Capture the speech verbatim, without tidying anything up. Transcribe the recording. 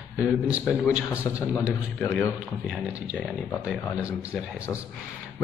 بالنسبة للوجه خاصة la lèvre supérieure تكون فيها نتيجة يعني بطيئه، لازم بزاف حصص.